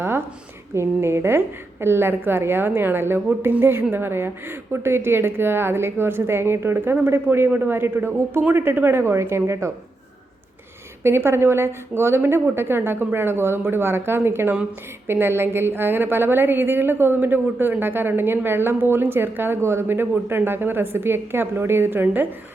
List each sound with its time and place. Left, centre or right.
0.7 s a woman's voice: right
11.0 s a woman's voice: right